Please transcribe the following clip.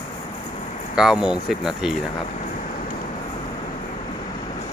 9โมง10 นาทีนะครับ